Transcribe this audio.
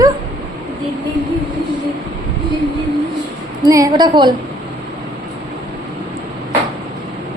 নে, ওটা খোল।